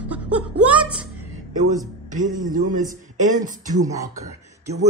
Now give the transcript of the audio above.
What? It was Billy Loomis and Stu Macher. They were